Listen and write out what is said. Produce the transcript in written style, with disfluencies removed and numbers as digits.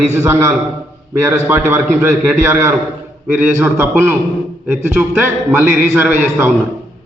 BC సంఘాలు, BRS party working president KTR గారు వీరు చేసిన తప్పులను ఎత్తి చూపితే మళ్ళీ రీసర్వే చేస్తూ ఉన్నారు.